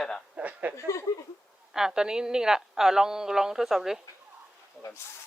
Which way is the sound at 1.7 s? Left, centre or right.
Centre.